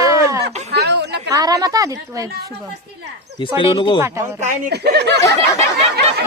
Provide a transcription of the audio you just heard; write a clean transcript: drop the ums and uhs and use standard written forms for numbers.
आरामात आधी तू शुभम. हिसकं देऊ नको. पाटावर. काय निघतंय?